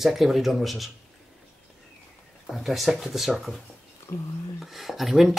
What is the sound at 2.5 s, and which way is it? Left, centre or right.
Speech, centre.